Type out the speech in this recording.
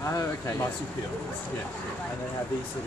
Oh, okay. Marsupials. Yes. And they have these sort